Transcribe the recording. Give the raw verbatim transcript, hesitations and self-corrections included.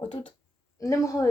Отут не могли.